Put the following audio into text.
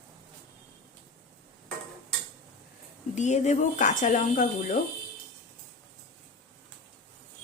দিয়ে দেব কাঁচা লঙ্কাগুলো।